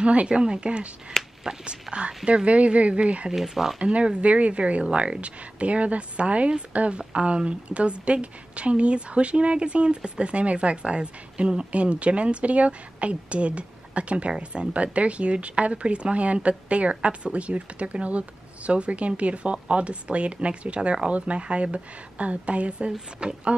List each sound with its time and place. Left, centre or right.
0.0 s a woman's voice: right
3.3 s speech: centre
3.8 s a woman's voice: right